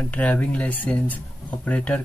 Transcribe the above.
Driving licence, operator.